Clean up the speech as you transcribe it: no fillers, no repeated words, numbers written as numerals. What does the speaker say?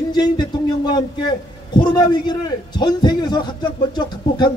문재인 대통령과 함께 코로나 위기를 전 세계에서 가장 먼저 극복한.